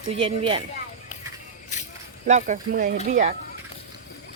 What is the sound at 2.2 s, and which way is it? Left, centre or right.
Speech, right.